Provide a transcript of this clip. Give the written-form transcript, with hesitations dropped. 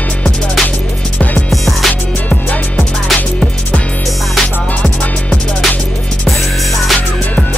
Pocket full of chips, my hips, gun on my hips, rocks in my car, pocket full of chips, my hips.